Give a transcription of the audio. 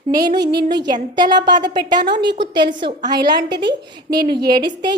నేను నిన్ను ఎంతలా బాధ పెట్టానో నీకు తెలుసు. అలాంటిది నేను ఏడిస్తే